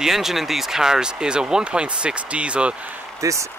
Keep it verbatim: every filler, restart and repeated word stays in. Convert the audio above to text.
The engine in these cars is a one point six diesel. This